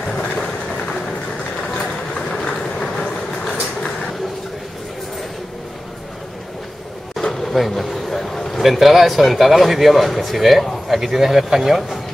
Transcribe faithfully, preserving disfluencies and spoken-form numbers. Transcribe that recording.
Venga. De entrada eso, de entrada los idiomas, que si ves, aquí tienes el español.